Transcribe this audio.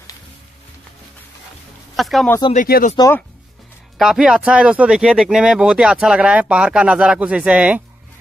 आज का मौसम देखिए दोस्तों, काफी अच्छा है दोस्तों। देखिए देखने में बहुत ही अच्छा लग रहा है। पहाड़ का नजारा कुछ ऐसे है।